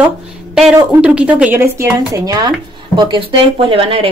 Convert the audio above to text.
Pero un truquito que yo les quiero enseñar, porque ustedes pues le van a agregar.